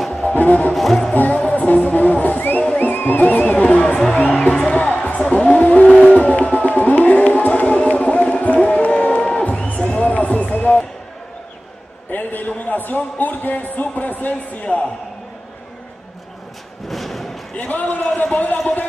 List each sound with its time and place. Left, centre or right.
0.2 s music: left
0.7 s music: centre
1.1 s music: left
5.3 s a sound: left
6.0 s music: left
12.1 s a man's voice: left
16.8 s a sound: centre
17.6 s a sound: left
18.3 s a man's voice: left